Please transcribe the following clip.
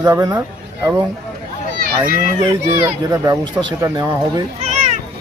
যাবে না এবং আইন অনুযায়ী যেটা ব্যবস্থা সেটা নেওয়া হবে।